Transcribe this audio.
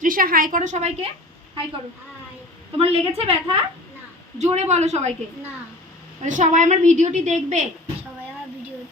Trisha, high করো সবাইকে, high করো। তোমার লেগেছে ব্যথা? না। জোরে বলো সবাইকে। না। মানে সবাই আমার ভিডিওটি দেখবে। সবাই আমার ভিডিও।